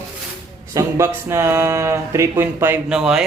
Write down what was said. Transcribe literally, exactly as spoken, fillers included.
Isang box na three point five na wire.